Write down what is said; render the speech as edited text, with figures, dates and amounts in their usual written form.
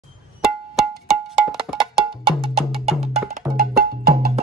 (no speech)